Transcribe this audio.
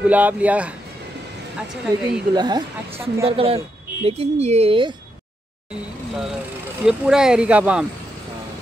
गुलाब लिया, अच्छा लेकिन गुलाब है अच्छा सुंदर कलर, लेकिन ये पूरा एरिका पाम।